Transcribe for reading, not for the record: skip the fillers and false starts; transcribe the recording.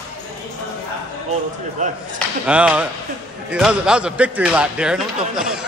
Oh, don't take it back. Oh, that was a victory lap, Darren. What the